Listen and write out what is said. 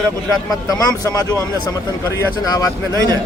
ગુજરાતમાં તમામ સમાજો અમને સમર્થન કરી રહ્યા છે અને આ વાતને લઈને.